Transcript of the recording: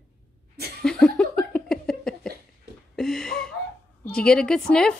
Did you get a good sniff?